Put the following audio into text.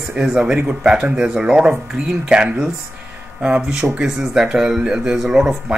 Is a very good pattern. There's a lot of green candles, which showcases that there's a lot of